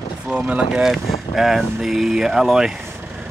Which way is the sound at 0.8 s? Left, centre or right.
Centre.